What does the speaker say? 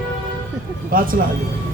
5ला आली.